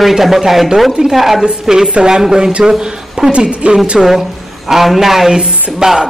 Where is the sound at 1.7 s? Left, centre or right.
Centre.